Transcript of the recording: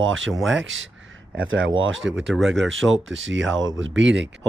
Wash and wax after I washed it with the regular soap to see how it was beading.